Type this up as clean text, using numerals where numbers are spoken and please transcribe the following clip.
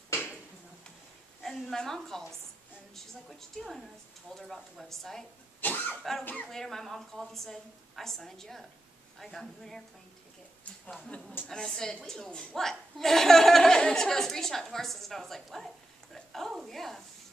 before. And my mom calls, and she's like, what you doing? And I told her about the website. About a week later, my mom called and said, I signed you up. I got you an airplane ticket. And I said, to what? And she goes, Reach Out to Horses. And I was like, what? But, oh, yeah.